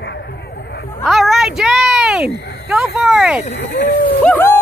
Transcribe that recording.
All right, Jane, go for it. Woohoo!